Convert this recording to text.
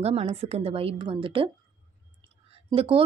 மனசுக்கு இந்த வைப் வந்துட்டு. இந்த கோவில்.